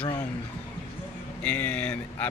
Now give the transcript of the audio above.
Drone, and I